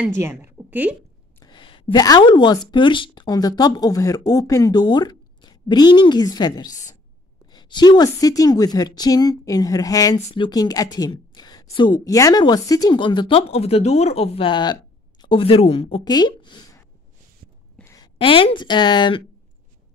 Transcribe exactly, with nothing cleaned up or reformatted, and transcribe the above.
And Yamer, okay? The owl was perched on the top of her open door, preening his feathers. She was sitting with her chin in her hands looking at him. So Yamer was sitting on the top of the door of, uh, of the room, okay? And um,